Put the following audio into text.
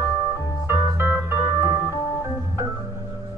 (no speech)